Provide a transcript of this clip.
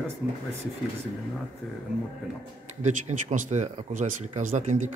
Asta nu poate să fie examinat în mod penal. Deci, în ce constă acuzațiile? Că ați dat indicații.